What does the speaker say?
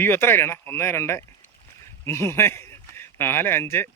അയ്യോ, എത്ര അയിലാണ്? 1 2 3 4 5.